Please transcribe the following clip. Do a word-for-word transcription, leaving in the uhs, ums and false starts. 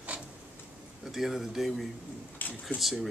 At the end of the day, we, we could say we.